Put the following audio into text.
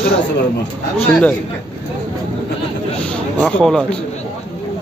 Shunday. Mana holat.